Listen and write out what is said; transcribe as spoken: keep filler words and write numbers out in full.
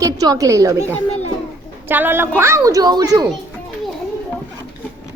એક ચોક લઈ લો બેટા. ચાલો લખો. હા, હું જોઉં છું.